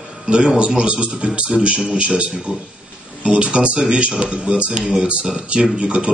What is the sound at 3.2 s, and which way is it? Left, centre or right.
A man's voice, right.